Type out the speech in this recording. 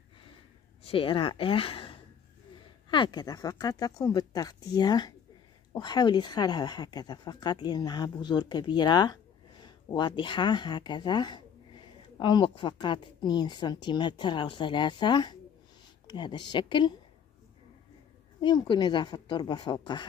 شيء رائع. هكذا فقط أقوم بالتغطية، أحاول إدخالها هكذا فقط لأنها بذور كبيرة واضحة. هكذا عمق فقط 2 سنتيمتر أو 3 بهذا الشكل، ويمكن إضافة تربة فوقها.